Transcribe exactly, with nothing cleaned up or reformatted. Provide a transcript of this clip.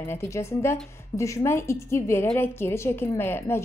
Nəticəsində düşmən itki verərək geri çəkilməyə məcbur.